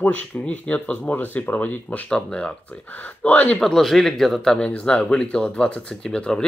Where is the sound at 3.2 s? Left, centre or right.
Left.